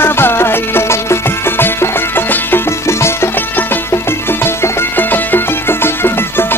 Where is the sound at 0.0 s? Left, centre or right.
Left.